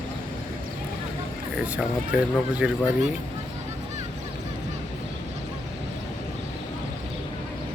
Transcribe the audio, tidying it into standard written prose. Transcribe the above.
এই আমাদের নবীজির বাড়ি।